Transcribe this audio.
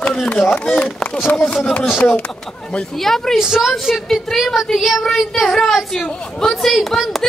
Лінія. А ти чому сюди прийшов? Я прийшов, щоб підтримати євроінтеграцію, бо цей бандит.